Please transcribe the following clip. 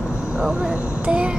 Over there.